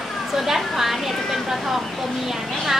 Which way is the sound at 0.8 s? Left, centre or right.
Centre.